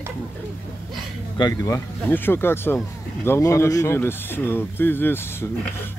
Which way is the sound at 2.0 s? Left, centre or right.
Left.